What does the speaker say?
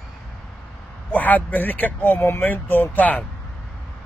Waxaad berri ka qoomamayn doontaan.